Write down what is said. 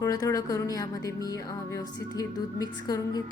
थोडं थोडं करून यामध्ये मी व्यवस्थित हे दूध मिक्स करून घेतलं.